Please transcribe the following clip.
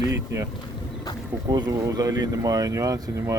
Літня. По кузову взагалі немає нюансів, немає.